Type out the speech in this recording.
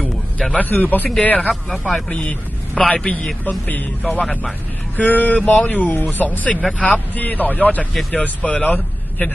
อย่างน้อยคือ Boxing Day นะครับ แล้วปลายปีต้นปีก็ว่ากันใหม่ คือมองอยู่ 2 สิ่งนะครับ ที่ต่อยอดจากเกมเจอสเปอร์แล้วเทน